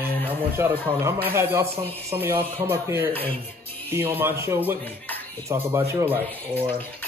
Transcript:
And I want y'all to comment. I might have y'all some of y'all come up here and be on my show with me to talk about your life or